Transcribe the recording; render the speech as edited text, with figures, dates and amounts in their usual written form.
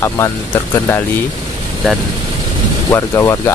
aman terkendali dan warga-warga.